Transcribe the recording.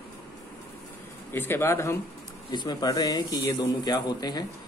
इसके बाद हम इसमें पढ़ रहे हैं कि ये दोनों क्या होते हैं।